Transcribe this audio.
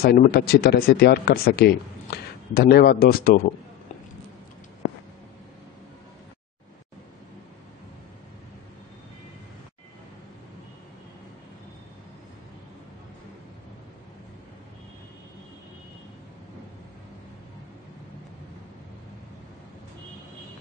Assignment अच्छी तरह से तैयार कर सकें। धन्यवाद दोस्तों।